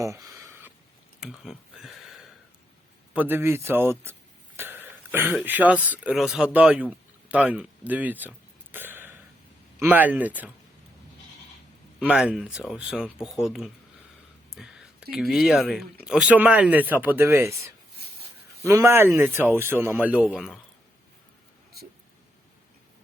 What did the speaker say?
Подивіться, от. Зараз розгадаю тайну. Дивіться. Мельниця. Мельниця, ось вона, походу. Такі віяри. Ось о мельниця, подивись. Ну, мельниця ось о намальована.